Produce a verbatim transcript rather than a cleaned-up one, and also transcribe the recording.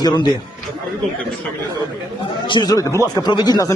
Ерунди. Повідомте мені, що мені зробити. Що ви зробите? Будь ласка, проведіть нас на.